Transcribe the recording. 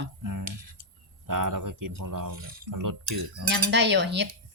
ตาเราก็กินของเราแหละ มันรสจืดเนาะ ยำได้อยู่เห็ด